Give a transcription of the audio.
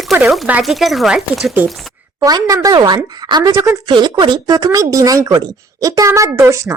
করেও বাজিকার হওয়ার কিছু tips. Point number 1, আমরা যখন ফেল করি প্রথমেই ডিনাই করি, এটা আমার দোষ নয়।